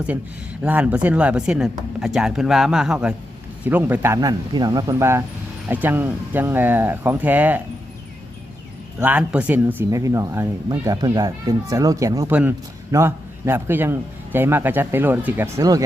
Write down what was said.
100% ล้านเปอร์เซ็นต์ 100% น่ะ อาจารย์เพิ่นว่ามา เฮาก็สิลงไปตามนั้นพี่น้องเนาะ เพิ่นว่าไอ้จังของแท้ล้านเปอร์เซ็นต์จังซี่แหมพี่น้อง อันนี้มันก็เพิ่นก็เป็นสโลแกนของเพิ่นเนาะ นะครับ คือจังใจมักก็จัดไปโลดจังซี่ ก็สโลแก